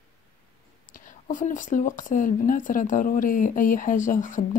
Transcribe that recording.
وفي نفس الوقت البنات راه ضروري اي حاجة.